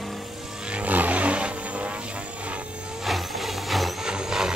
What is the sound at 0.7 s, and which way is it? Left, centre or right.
Vehicle, right.